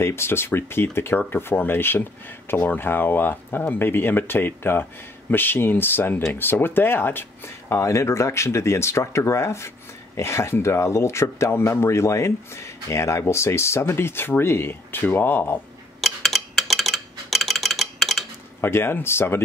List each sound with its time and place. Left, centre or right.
0.0 s speech: left
16.0 s a sound: centre
18.6 s speech: left